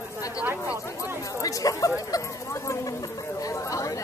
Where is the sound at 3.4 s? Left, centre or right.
Left.